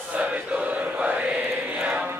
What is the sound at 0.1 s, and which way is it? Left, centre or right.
Chant, centre.